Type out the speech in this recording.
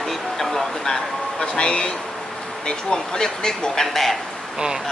นี่จำลองขึ้นมาก็ใช้ ในช่วงเขาเรียกหมวกกันแดด